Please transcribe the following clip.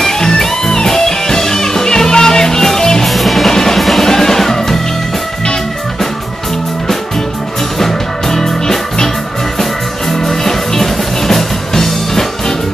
Get 'em, Bobby.